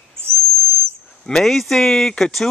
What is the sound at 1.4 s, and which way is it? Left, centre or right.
Speech, centre.